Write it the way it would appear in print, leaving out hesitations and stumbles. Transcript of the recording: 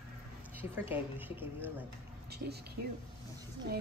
She forgave you. She gave you a lick. She's cute. Oh, she's cute.